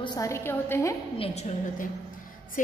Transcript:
वो सारे क्या होते हैं? नेचुरल होते हैं।